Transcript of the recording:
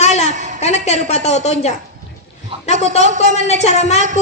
Ta'ala, ka nakke rupa tau tonja. Nakutongko' manne caramaku,